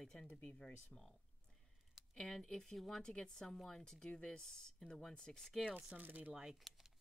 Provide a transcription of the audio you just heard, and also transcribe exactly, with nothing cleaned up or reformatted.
They tend to be very small. And if you want to get someone to do this in the one sixth scale, somebody like